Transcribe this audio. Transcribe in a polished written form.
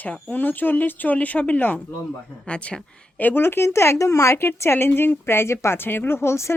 আচ্ছা, 39-40 হবে লং। লম্বা, হ্যাঁ। আচ্ছা, এগুলো কিন্তু একদম মার্কেট চ্যালেঞ্জিং প্রাইজে পাচ্ছেন। এগুলো হোলসেল।